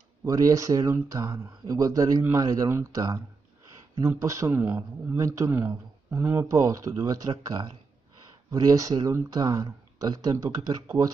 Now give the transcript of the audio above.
Vorrei essere lontano e guardare il mare da lontano, in un posto nuovo, un vento nuovo, un nuovo porto dove attraccare. Vorrei essere lontano dal tempo che percuote.